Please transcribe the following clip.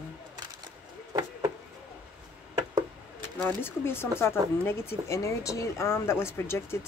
Now this could be some sort of negative energy that was projected.